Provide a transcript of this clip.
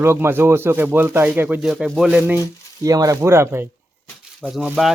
બ્લોગમાં જોવો છો, કંઈ બોલતા એ કંઈ કોઈ દિવસ કંઈ બોલે નહીં. એ અમારા ભૂરાભાઈ, બાજુમાં બા.